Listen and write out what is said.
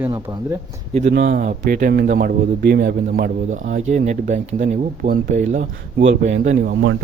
ಏನಪ್ಪ ಅಂದರೆ, ಇದನ್ನು ಪೇಟಿಎಮ್ಮಿಂದ ಮಾಡ್ಬೋದು, ಭೀಮ್ ಆ್ಯಪಿಂದ ಮಾಡ್ಬೋದು. ಹಾಗೆ ನೆಟ್ ಬ್ಯಾಂಕಿಂದ ನೀವು ಫೋನ್ಪೇ ಇಲ್ಲ ಗೂಗಲ್ ಪೇಯಿಂದ ನೀವು ಅಮೌಂಟ್.